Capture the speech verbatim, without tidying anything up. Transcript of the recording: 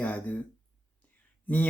நீ.